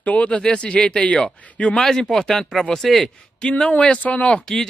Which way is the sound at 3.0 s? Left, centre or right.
Left.